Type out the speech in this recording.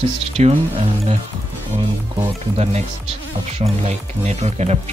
Stay tuned and we'll go to the next option like network adapter.